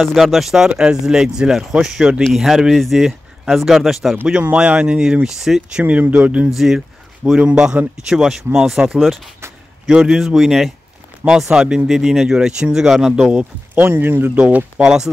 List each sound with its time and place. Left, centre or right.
0.0 s speech: centre
0.7 s speech: centre
4.3 s speech: centre
5.8 s speech: right
6.5 s speech: centre
9.0 s speech: centre
9.9 s speech: centre
13.7 s speech: right
14.8 s speech: centre